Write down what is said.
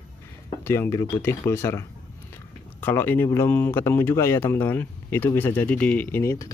Itu yang biru putih pulser. Kalau ini belum ketemu juga ya teman-teman, itu bisa jadi di ini.